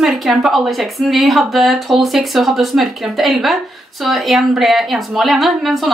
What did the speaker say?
Smørkrem på alle kjeksen. Vi hadde 12 kjeks og hadde smørkrem til 11, så en ble ensom og alene, men sånn.